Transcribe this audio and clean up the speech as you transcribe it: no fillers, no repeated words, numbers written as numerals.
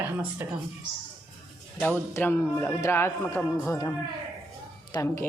మస్తకం రౌద్రం రౌద్రాత్మకం ఘోరం తం.